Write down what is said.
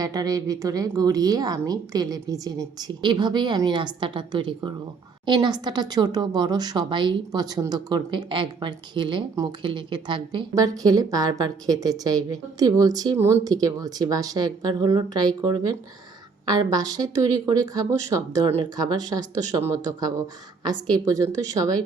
ব্যাটারের ভিতরে গড়িয়ে আমি তেলে ভেজে নিচ্ছি। এভাবেই আমি নাস্তাটা তৈরি করব। এই নাস্তাটা ছোট বড় সবাই পছন্দ করবে, একবার খেলে মুখে লেগে থাকবে, একবার খেলে বারবার খেতে চাইবে। সত্যি বলছি, মন থেকে বলছি, বাসায় একবার হলো ট্রাই করবেন। আর বাসায় তৈরি করে খাবো সব ধরনের খাবার, স্বাস্থ্যসম্মত খাবো। আজকে এই পর্যন্ত সবাই।